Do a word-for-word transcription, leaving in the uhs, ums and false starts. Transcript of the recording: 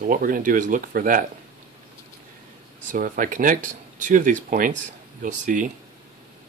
So what we're going to do is look for that. So if I connect two of these points, you'll see.